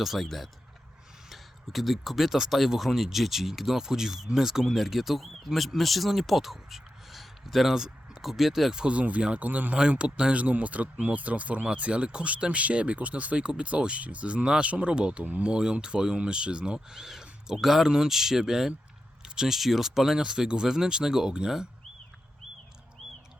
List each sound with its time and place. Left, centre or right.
0.0 s speech: centre
8.7 s speech: right
9.9 s speech: right
15.5 s speech: centre